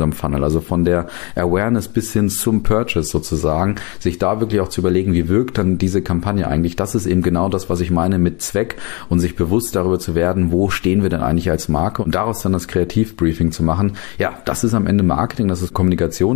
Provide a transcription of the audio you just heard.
Funnel, also von der Awareness bis hin zum Purchase sozusagen, sich da wirklich auch zu überlegen, wie wirkt dann diese Kampagne eigentlich? Das ist eben genau das, was ich meine mit Zweck und sich bewusst darüber zu werden, wo stehen wir denn eigentlich als Marke und daraus dann das Kreativbriefing zu machen. Ja, das ist am Ende Marketing, das ist Kommunikation.